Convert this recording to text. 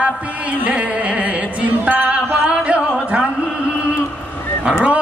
पापीले चिन्ता बढ्यो झन्।